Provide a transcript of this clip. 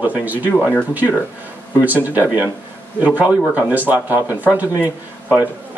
The things you do on your computer. Boots into Debian. It'll probably work on this laptop in front of me, but